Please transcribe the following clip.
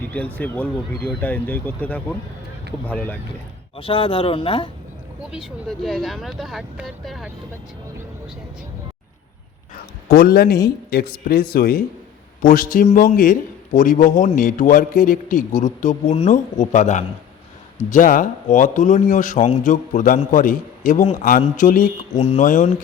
ডিটেলসে বলবো, ভিডিওটা এনজয় করতে থাকুন, খুব ভালো লাগবে। অসাধারণ না? খুবই সুন্দর জায়গা। আমরা তো হাঁটতে হাঁটতে আর হাঁটতে পারছি না, ওই জন্য বসে আছি। কল্যাণী এক্সপ্রেসওয়ে পশ্চিমবঙ্গের পরিবহন নেটওয়ার্কের একটি গুরুত্বপূর্ণ উপাদান, যা অতুলনীয় সংযোগ প্রদান করে এবং আঞ্চলিক উন্নয়ন।